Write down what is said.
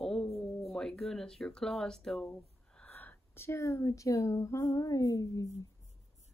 Oh my goodness, your claws though. Jojo, hi.